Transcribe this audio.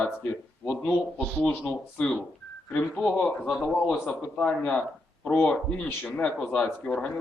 В одну потужну силу. Крім того, задавалося питання про інші некозацькі організації.